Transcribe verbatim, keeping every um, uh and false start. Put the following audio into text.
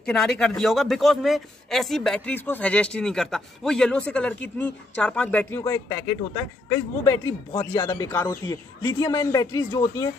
किनारे कर दिया होगा, because मैं ऐसी बैटरीज को सजेस्ट ही नहीं करता। वो येलो से कलर की इतनी चार पांच बैटरियों का एक पैकेट होता है, कहीं वो बैटरी बहुत ज़्यादा बेकार होती है। Lithium ion batteries जो होती हैं।